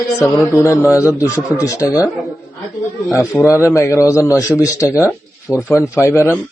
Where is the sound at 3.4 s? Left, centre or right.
Left.